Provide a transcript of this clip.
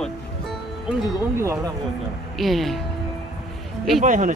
옮기고 옮기고 하려고 이제. 예. 이 하는.